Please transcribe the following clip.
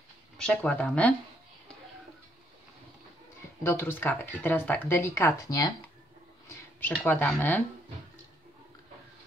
Przekładamy do truskawek. I teraz tak, delikatnie przekładamy.